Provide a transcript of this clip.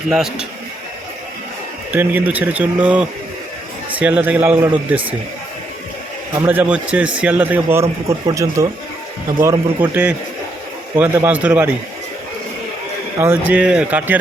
Last train কিন্তু ছেড়ে চললো শিয়ালদা থেকে লালগোলার উদ্দেশ্যে। আমরা যাব হচ্ছে শিয়ালদা থেকে বহরমপুর কোর্ট পর্যন্ত। বহরমপুর কোর্টে ওখান থেকে বাস ধরে বাড়ি। আমাদের যে কাটিহার।